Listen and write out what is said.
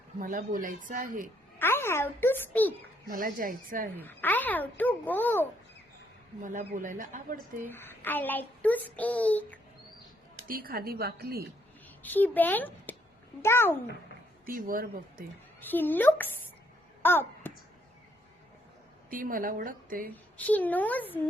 मला बोलायचं आहे. I have to speak. मला जायचं आहे. I have to go. मला बोलायला आवडते. I like to speak. ती खाली वाकली. She bent down. ती वर बघते. She looks up. ती मला ओळखते. She knows.